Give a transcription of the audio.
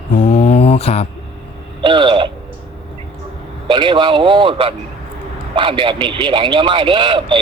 อ๋อ ครับ เออ ก็เลยว่า โอ้ กันมาแบบนี้ทีหลังอย่ามาเด้อ ไป